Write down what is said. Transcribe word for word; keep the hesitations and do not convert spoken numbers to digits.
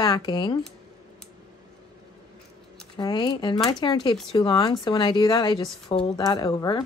Backing. Okay, and my tear and tape's too long, so when I do that, I just fold that over.